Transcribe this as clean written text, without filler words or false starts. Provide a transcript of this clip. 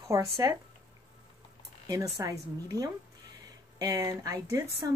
Corset in a size medium, and I did some.